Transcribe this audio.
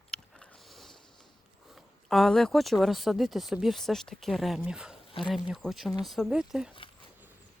Але хочу розсадити собі все ж таки ремів. Ремів хочу насадити.